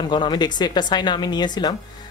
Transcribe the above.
কারণ আমি দেখছি একটা সাইনা আমি নিয়েছিলাম।